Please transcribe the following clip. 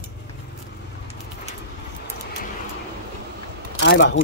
Ai bảo không?